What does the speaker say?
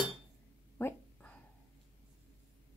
Oui.